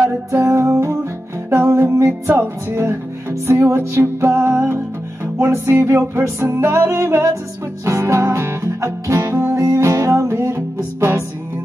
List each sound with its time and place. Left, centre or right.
0.0 s music: right